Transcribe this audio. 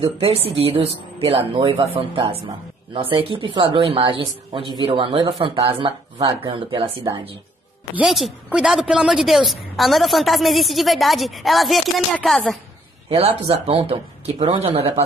Perseguidos pela noiva fantasma. Nossa equipe flagrou imagens onde viram a noiva fantasma vagando pela cidade. Gente, cuidado, pelo amor de Deus! A noiva fantasma existe de verdade! Ela veio aqui na minha casa! Relatos apontam que por onde a noiva passou,